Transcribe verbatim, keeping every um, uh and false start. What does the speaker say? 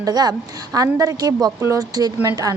అందరికీ బొక్కలో ట్రీట్మెంట్.